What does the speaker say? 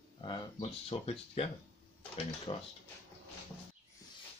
once it's all fitted together. Fingers crossed.